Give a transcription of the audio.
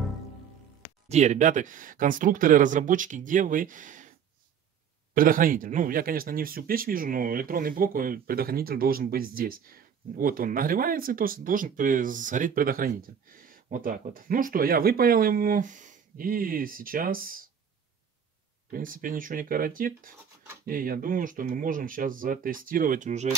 Где, ребята, конструкторы, разработчики, где вы? Предохранитель. Ну, я, конечно, не всю печь вижу, но электронный блок, предохранитель должен быть здесь. Вот он нагревается, то должен сгореть предохранитель. Вот так вот. Ну что, я выпаял ему. И сейчас, в принципе, ничего не коротит. И я думаю, что мы можем сейчас затестировать уже.